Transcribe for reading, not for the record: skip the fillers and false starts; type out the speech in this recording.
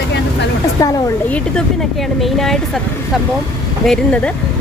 സ്ഥലമുണ്ട്. ഈട്ടിത്തൊപ്പിന്നൊക്കെയാണ് മെയിനായിട്ട് സംഭവം വരുന്നത്.